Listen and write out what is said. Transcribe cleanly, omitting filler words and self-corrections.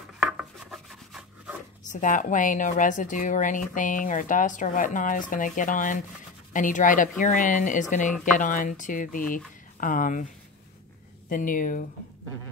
So that way no residue or anything or dust or whatnot is going to get on. Any dried up urine is going to get on to the new.